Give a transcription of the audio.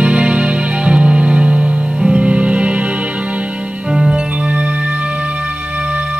(no speech)